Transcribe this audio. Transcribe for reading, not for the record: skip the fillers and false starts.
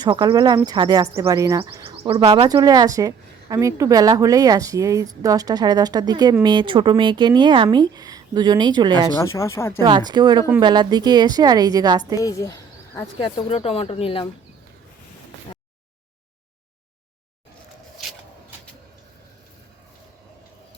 সকালবেলা আমি ছাদে আসতে পারি না, ওর বাবা চলে আসে, আমি একটু বেলা হলেই আসি, এই 10টা 10:30টার দিকে মেয়ে, ছোটো মেয়েকে নিয়ে আমি দুজনেই চলে আসি। তো আজকেও এরকম বেলার দিকে এসে আর এই যে গাছ থেকে এই যে আজকে এতগুলো টমেটো নিলাম।